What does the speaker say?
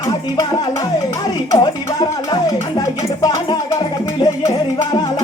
ஆடி வாராளா, ஹரி ஓடி வாராளா, அந்த எடுப்பான கரகத்திலே ஏறி வாராளா.